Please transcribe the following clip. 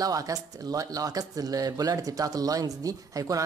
لو عكست ال polarity بتاعت ال lines دي هيكون.